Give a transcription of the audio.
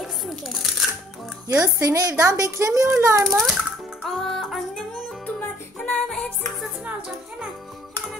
Hepsini kes. Yağız, seni evden beklemiyorlar mı? Aa, annemi unuttum ben. Hemen hepsini satın alacağım. Hemen. Hemen.